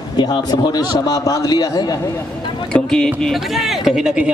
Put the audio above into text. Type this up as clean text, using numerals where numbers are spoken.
यहाँ आप सबों ने क्षमा बांध लिया है, क्योंकि कहीं ना कहीं।